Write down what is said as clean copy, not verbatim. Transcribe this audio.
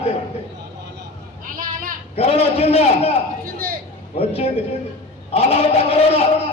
Corona వచ్చిందా? వచ్చింది. అలా కరోనా.